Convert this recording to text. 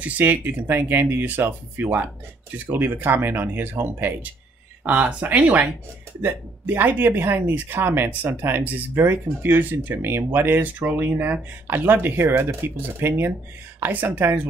You see it, you can thank Andy yourself if you want. Just go leave a comment on his homepage. So anyway, the idea behind these comments sometimes is very confusing to me. And what is trolling now? I'd love to hear other people's opinion. I sometimes